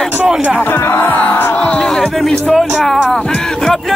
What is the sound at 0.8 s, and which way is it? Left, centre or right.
Music, left.